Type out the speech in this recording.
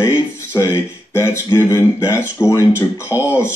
They say that's going to cause.